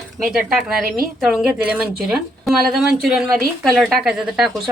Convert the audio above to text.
मी याच्यात टाकणार आहे मी तळून घेतलेले मंचुरियन. तुम्हाला जर मंचुरियनमध्ये कलर टाकायचा तर टाकू शकता.